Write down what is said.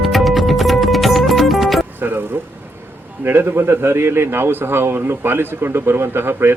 Sir ಅವರು ನಡೆದು ಬಂದ ದಾರಿಯಲ್ಲಿ ನಾವು ಸಹ ಅವರನ್ನು ಪಾಲಿಸಿಕೊಂಡು ಬರುವಂತಹ ಪ್ರಯತ್ನ.